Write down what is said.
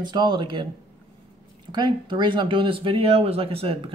Install it again. Okay, the reason I'm doing this video is, like I said, because